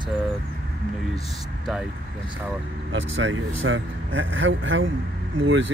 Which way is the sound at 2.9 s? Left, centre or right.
Right.